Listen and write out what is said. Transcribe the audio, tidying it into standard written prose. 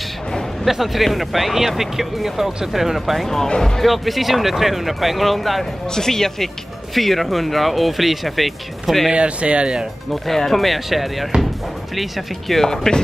Nästan 300 poäng. Ian fick ungefär också 300 poäng. Vi var precis under 300 poäng och de där Sofia fick 400 och Felicia fick På mer serier. Notera. På mer serier. Felicia fick ju precis.